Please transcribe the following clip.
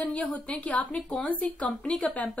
ये होते हैं कि आपने कौन सी कंपनी का पैम्पर।